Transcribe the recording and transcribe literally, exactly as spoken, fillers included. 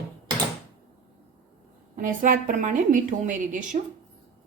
અને સ્વાદ પ્રમાણે મીઠું ઉમેરી દઈશું.